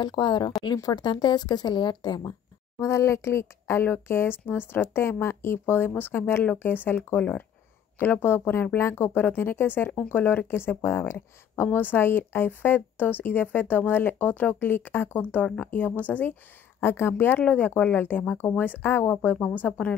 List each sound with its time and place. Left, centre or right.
0.0 s speech: left
0.7 s a woman's voice: left
2.8 s speech: left; by 16.3 s centre
16.8 s speech: left